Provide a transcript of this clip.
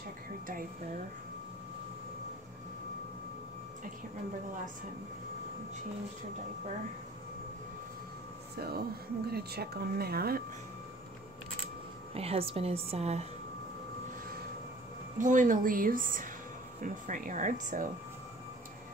Check her diaper. I can't remember the last time I changed her diaper. So I'm going to check on that. My husband is blowing the leaves in the front yard, so.